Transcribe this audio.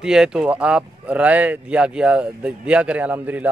है तो आप राय दिया करें अल्हम्दुलिल्लाह।